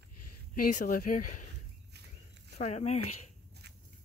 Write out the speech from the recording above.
I used to live here before I got married.